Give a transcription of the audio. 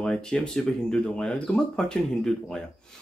TMC-ba Hindu dongaia, gimik party-on Hindu dongaia.